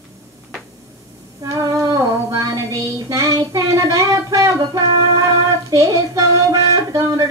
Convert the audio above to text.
So one of these nights and about 12 o'clock, this old world's gonna.